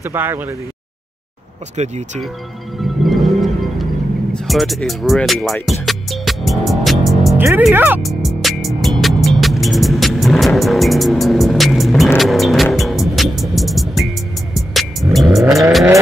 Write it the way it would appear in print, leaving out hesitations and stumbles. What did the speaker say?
To buy one of these. What's good, YouTube? This hood is really light. Giddy up!